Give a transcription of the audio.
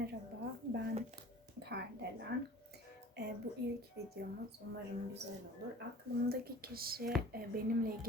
Merhaba, ben Kardelen. Bu ilk videomuz umarım güzel olur. Aklımdaki kişi benimle ilgili.